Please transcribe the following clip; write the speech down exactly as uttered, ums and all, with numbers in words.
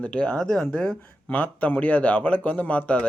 வந்துட்டு அது வந்து மாற்ற முடியாது, அவளுக்கு வந்து மாற்றாத.